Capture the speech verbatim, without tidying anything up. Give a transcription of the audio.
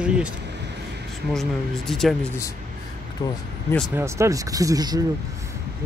Есть. То есть можно с детьми здесь, кто местные остались, кто здесь живет.